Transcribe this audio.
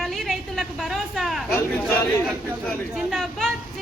రైతులకు భరోసా కల్పించాలి, కల్పించాలి. జిందాబాద్.